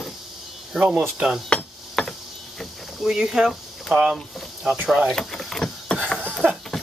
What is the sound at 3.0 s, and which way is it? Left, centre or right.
Speech, centre.